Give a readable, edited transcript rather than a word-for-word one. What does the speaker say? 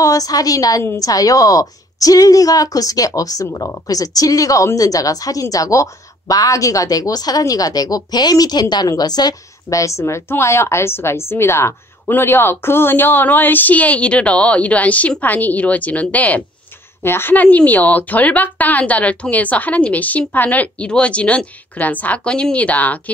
살인한 자요, 진리가 그 속에 없으므로. 그래서 진리가 없는 자가 살인자고 마귀가 되고 사단이가 되고 뱀이 된다는 것을 말씀을 통하여 알 수가 있습니다. 오늘이요, 그 년월 시에 이르러 이러한 심판이 이루어지는데, 하나님이요, 결박당한 자를 통해서 하나님의 심판을 이루어지는 그러한 사건입니다.